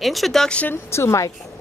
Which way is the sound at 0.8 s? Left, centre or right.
Left.